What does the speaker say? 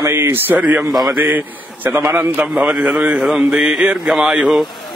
ఐశ్వర్యం భవతి, శతమనంతం భవతి, శతం దీర్ఘమాయు.